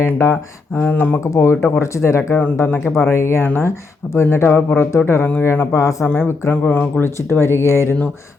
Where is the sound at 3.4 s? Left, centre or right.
Left.